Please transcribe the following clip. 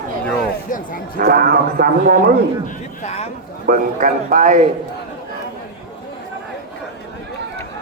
โยก จำบักสังบ่มึง เบิ่งกันไป